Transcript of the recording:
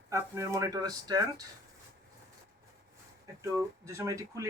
আপনার মনিটরের স্ট্যান্ড। একটু যে সময় এটি খুলি।